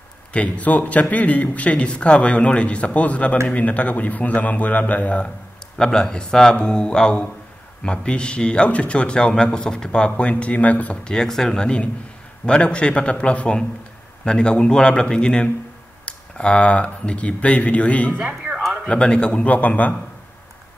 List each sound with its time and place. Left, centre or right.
0.3 s a man's voice: left
5.8 s a man's voice: centre; by 11.0 s left
11.1 s a man's voice: centre; by 20.0 s left